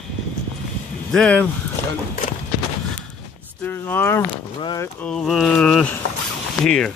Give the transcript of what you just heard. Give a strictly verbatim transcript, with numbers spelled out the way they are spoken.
Then steering arm right over here.